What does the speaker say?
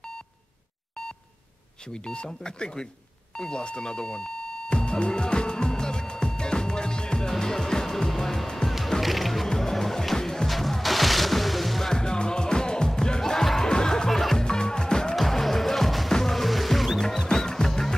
Should we do something? I think we've lost another one. And we have a group of UNCs that are stepping up to the mic. Now we choose the MCs to take the SmackDown on. Oh, you can't. So without further ado,